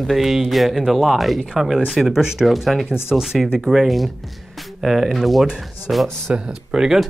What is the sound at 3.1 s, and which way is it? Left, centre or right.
Speech, centre.